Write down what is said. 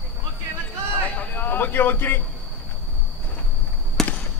思いっきり思いっきり。